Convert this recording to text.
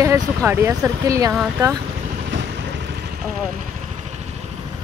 है सुखाड़िया सर्किल यहाँ का। और।